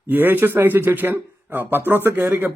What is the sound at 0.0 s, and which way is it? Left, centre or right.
Speech, right.